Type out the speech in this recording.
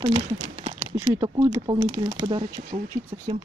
Конечно, еще и такую дополнительно в подарочек получить совсем.